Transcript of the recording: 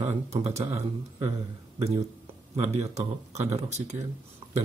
Pembacaan denyut nadi atau kadar oksigen. Dan